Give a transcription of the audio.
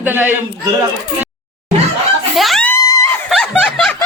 ধরে রাখো।